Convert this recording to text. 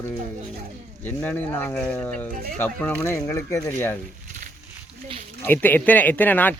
ஒரு என்னன்னு நாங்கள் தப்புனோம்னு எங்களுக்கே தெரியாது. எத்தனை நாட்கள்?